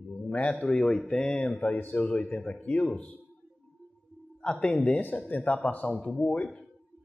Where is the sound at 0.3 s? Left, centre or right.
Left.